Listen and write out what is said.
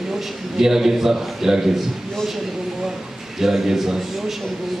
Gerageza, gerageza. Nyosha mgongo wako. Gerageza. Nyosha mgongo.